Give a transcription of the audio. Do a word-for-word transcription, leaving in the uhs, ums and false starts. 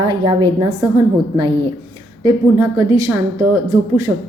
या वेदना सहन होत नाहीये. ते पुन्हा कधी शांत झोपू शकतील.